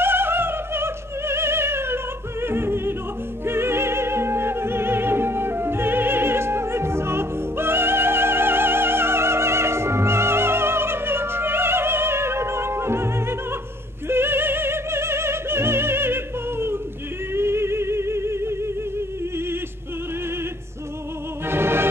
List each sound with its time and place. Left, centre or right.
0.0 s opera: right
17.3 s music: right
21.5 s music: right